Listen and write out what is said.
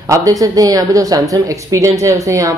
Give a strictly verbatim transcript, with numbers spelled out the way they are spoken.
आप देख सकते हैं यहाँ पे जो सैमसंग एक्सपीरियंस है उसे यहाँ।